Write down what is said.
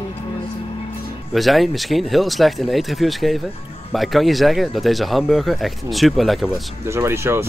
We zijn misschien heel slecht in eetreviews geven, maar ik kan je zeggen dat deze hamburger echt super lekker was. This already shows.